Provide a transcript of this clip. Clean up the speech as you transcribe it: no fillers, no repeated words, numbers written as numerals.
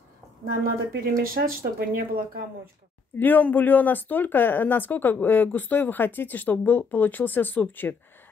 Нам надо перемешать, чтобы не было комочков. Льем бульона столько, насколько густой вы хотите, чтобы получился супчик.